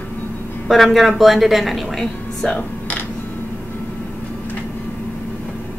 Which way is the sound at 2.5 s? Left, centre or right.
Left.